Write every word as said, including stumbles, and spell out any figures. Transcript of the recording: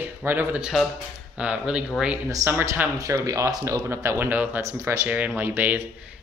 Right over the tub, uh, really great. In the summertime, I'm sure it would be awesome to open up that window, let some fresh air in while you bathe.